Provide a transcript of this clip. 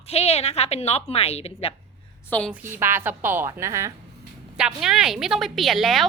เท่นะคะ เป็น knob ใหม่เป็นแบบทรง T-bar sport นะคะ จับง่ายไม่ต้องไปเปลี่ยนแล้ว